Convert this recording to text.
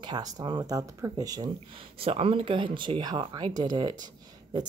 Cast on without the provision. So I'm going to go ahead and show you how I did it. That's